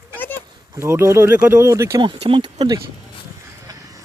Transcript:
Hadi orada, orada ördek, hadi orada ördek, come on, come on, ördek.